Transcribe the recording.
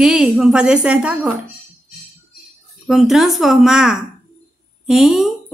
E vamos fazer certo agora. Vamos transformar em